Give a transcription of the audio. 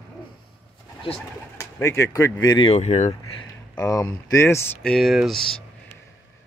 Just make a quick video here. This is